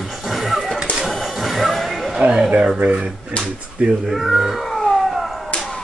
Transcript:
I had that red and it still didn't work.